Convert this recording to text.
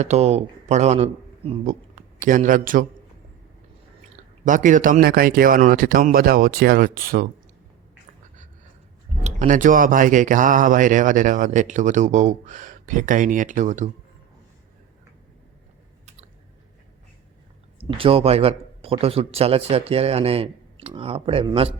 તો પડવાનું ધ્યાન રાખજો. બાકી તો તમને કંઈ કહેવાનું નથી, તમે બધા હોશિયાર જ છો. અને જો આ ભાઈ કહે કે હા હા ભાઈ, રહેવા દે રહેવા દે, એટલું બધું બહુ ફેંકાય નહીં એટલું બધું. જો ભાઈ, ફોટોશૂટ ચાલે છે અત્યારે અને આપણે મસ્ત.